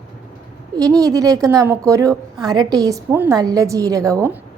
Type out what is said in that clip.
ഇനി ഇതിലേക്ക് നമുക്കൊരു അര ടീസ്പൂൺ നല്ല ജീരകവും.